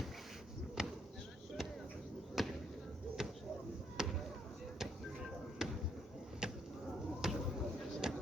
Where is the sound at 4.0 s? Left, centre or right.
Centre.